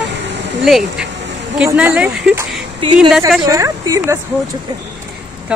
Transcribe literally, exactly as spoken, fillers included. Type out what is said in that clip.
Late, कितना late? तीन दस का शो है, तीन दस हो चुके हैं।